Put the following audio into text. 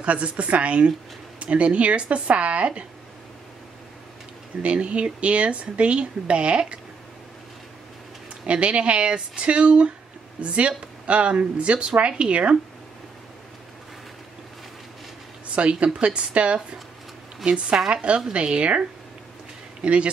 Because it's the same. And then here's the side. And then here is the back. And then it has two zips right here. So you can put stuff inside of there. And then just